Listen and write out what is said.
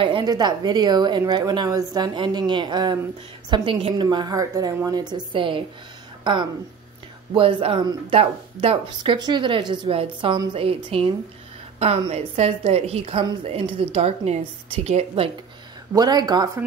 I ended that video, and right when I was done ending it, something came to my heart that I wanted to say. Was that scripture that I just read, Psalms 18, it says that he comes into the darkness to get, like, what I got from